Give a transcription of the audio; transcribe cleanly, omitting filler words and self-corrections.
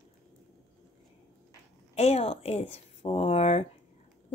L is for